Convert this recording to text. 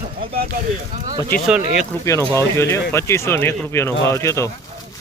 2501 રૂપિયાનો ભાવ થયો છે. 2501 રૂપિયાનો ભાવ થયો તો.